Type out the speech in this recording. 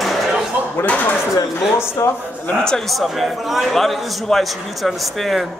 When it comes to that law stuff, let me tell you something, man. A lot of Israelites, you need to understand.